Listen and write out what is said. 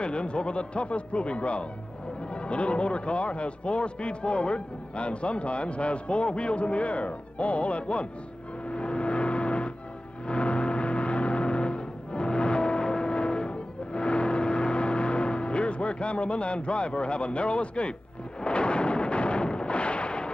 Australians over the toughest proving ground. The little motor car has four speeds forward and sometimes has four wheels in the air, all at once. Here's where cameraman and driver have a narrow escape.